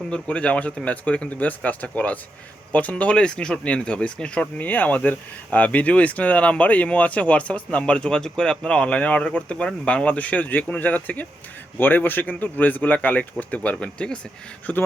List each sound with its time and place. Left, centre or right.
0.1 s speech: centre